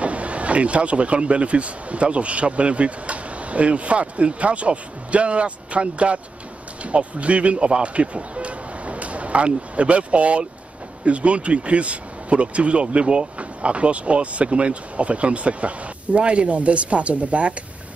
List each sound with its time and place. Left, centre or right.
0.0 s speech: right